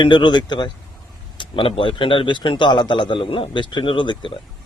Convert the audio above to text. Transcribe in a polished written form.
ফ্রেন্ডেরও দেখতে পায়, মানে বয়ফ্রেন্ড আর বেস্ট ফ্রেন্ড তো আলাদা আলাদা লোক না, বেস্ট ফ্রেন্ডেরও দেখতে পায়।